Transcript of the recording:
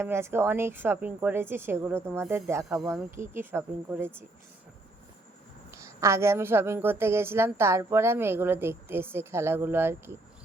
আমি আজকে অনেক শপিং করেছি, সেগুলো তোমাদের দেখাবো আমি কি কি শপিং করেছি। আগে আমি শপিং করতে গেছিলাম, তারপরে আমি এগুলো দেখতে এসেছি খেলাগুলো আর কি।